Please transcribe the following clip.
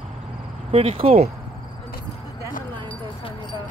Pretty cool. And this is the dandelions I was telling you about.